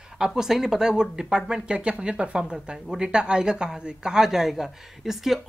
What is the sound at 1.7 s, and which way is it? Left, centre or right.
Speech, right.